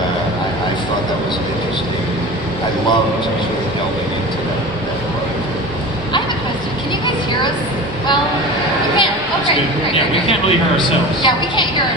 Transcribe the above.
I thought that was interesting. I loved sort of delving into that part of it. I have a question. Can you guys hear us well? You can't. Okay. Great, Yeah, we can't really hear ourselves. Yeah, we can't hear.